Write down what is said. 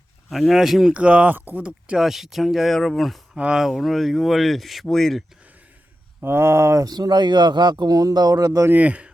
안녕하십니까, 구독자 시청자 여러분. 오늘 6월 15일, 소나기가 가끔 온다 그러더니.